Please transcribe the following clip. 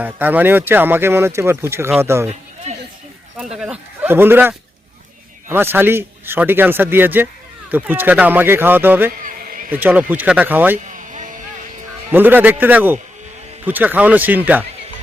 তার মানে হচ্ছে আমাকে মনে হচ্ছে এবার ফুচকা খাওয়াতে হবে। তো বন্ধুরা, আমার শালি সঠিক অ্যান্সার দিয়েছে, তো ফুচকাটা আমাকে খাওয়াতে হবে। তো চলো ফুচকাটা খাওয়াই। বন্ধুরা দেখতে থাকো ফুচকা খাওয়ানোর সিনটা।